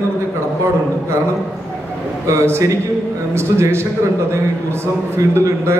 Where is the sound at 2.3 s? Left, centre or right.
Right.